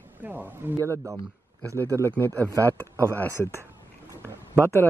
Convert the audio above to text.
Ja, en die hele dam is letterlik net 'n vat of acid. Battery.